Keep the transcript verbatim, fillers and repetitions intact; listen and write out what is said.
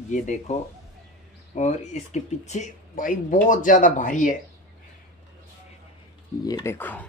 ये देखो, और इसके पीछे भाई बहुत ज़्यादा भारी है, ये देखो।